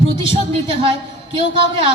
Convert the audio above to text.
প্রতিশোধ নিতে হয়, কেউ কাউকে।